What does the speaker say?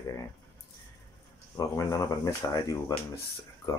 يعني، رغم ان أنا بلمسها عادي وبلمس الجرح.